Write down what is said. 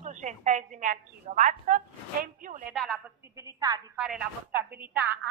Centesimi al kilowatt e in più le dà la possibilità di fare la portabilità.